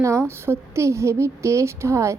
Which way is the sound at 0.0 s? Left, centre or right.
Right.